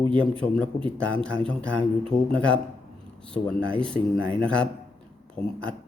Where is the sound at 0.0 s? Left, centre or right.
Right.